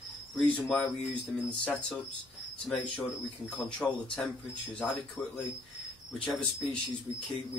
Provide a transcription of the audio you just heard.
Reason why we use them in the setups, to make sure that we can control the temperatures adequately. Whichever species we keep, we